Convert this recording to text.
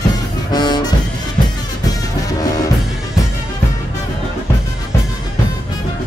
(no speech)